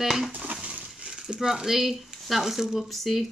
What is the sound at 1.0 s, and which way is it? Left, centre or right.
Speech, centre.